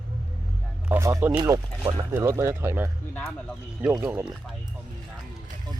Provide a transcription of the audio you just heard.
เอาต้นนี้หลบก่อนนะเดี๋ยวรถมันจะถอยมา คือน้ำเหมือนเรามี โยกโยกหลบหน่อย ไฟพอมีน้ำมีแต่ต้น